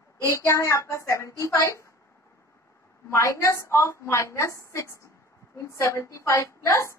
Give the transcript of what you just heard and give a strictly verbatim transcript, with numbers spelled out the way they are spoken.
A क्या है आपका seventy five minus of minus sixty mean seventy five plus.